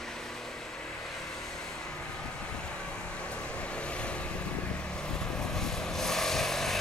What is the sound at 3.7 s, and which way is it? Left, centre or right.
Vehicle, left.